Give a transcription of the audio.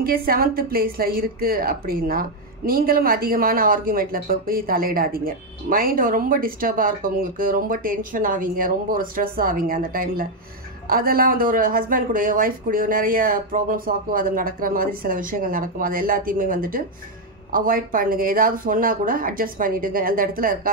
இங்கே 7th பிளேஸில் இருக்குது அப்படின்னா நீங்களும் அதிகமான ஆர்கியூமெண்ட்டில் போய் தலையிடாதீங்க. மைண்ட் ரொம்ப டிஸ்டர்பாக இருக்கும் உங்களுக்கு, ரொம்ப டென்ஷன் ஆவீங்க, ரொம்ப ஒரு ஸ்ட்ரெஸ் ஆவீங்க அந்த டைமில். அதெல்லாம் வந்து ஒரு ஹஸ்பண்ட் கூடயோ ஒய்ஃப் கூடயோ நிறைய ப்ராப்ளம்ஸ் வாக்குவாதம் நடக்கிற மாதிரி சில விஷயங்கள் நடக்கும். அது எல்லாத்தையுமே வந்துட்டு அவாய்ட் பண்ணுங்க. ஏதாவது சொன்னால் கூட அட்ஜஸ்ட் பண்ணிவிடுங்க. அந்த இடத்துல இருக்கா.